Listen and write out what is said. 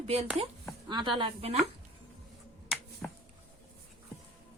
বেলতে আটা লাগবে না।